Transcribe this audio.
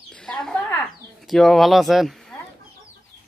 কি বাবা, ভালো আছেন?